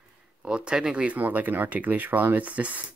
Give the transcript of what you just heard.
Well, technically it's more like an articulation problem. It's this.